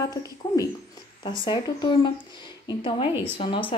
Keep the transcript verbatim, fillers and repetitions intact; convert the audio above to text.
Aqui comigo, tá certo, turma? Então, é isso, a nossa